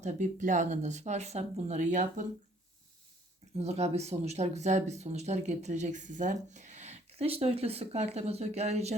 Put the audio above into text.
Bir planınız varsa bunları yapın. Mutlaka bir sonuçlar, güzel bir sonuçlar getirecek size. Kılıç dörtlüsü kartımız yok. Ayrıca.